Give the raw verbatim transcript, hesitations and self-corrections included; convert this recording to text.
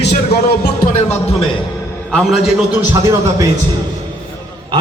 গণ অভ্যুত্থানের মাধ্যমে আমরা যে নতুন স্বাধীনতা পেয়েছি।